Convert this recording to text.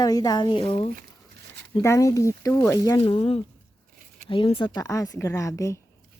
Dami, dami oh. Ang dami dito. Ayan oh. Ayun sa taas. Grabe.